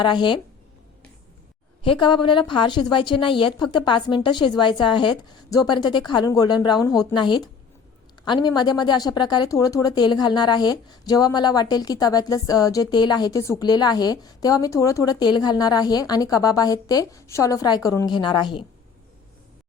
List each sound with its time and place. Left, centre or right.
0.0 s speech: centre
1.8 s speech: centre